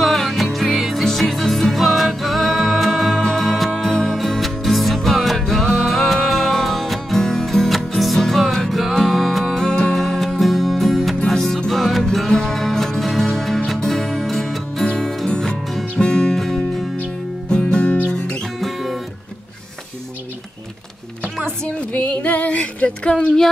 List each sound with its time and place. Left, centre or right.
0.0 s music: centre
17.5 s music: centre
18.6 s music: centre
21.5 s a sound: left
21.9 s female singing: left; by 23.5 s centre